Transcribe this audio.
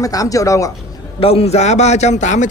8 triệu đồng ạ. Đồng giá 388.